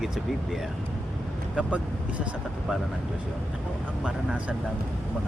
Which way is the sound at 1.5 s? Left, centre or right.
Right.